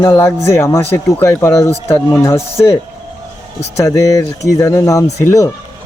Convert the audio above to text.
না লাগছে আমার সে টুকাই পাড়ার উস্তাদ মনে হচ্ছে। উস্তাদের কি যেন নাম ছিল?